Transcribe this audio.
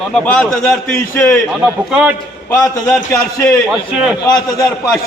5300. फुकट. 5400. 500. 5500.